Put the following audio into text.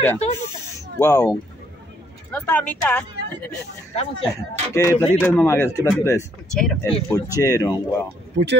Wow. No está a mitad. ¿Qué platito es, mamá? ¿Qué platito es? Puchero. El puchero, wow. Puchero.